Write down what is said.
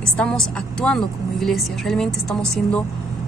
Estamos actuando como iglesia, realmente estamos siendo